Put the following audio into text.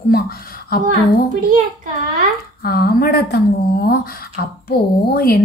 அப்போ அப்படியாக்கா? ஆமாடா தங்கம். அப்போ.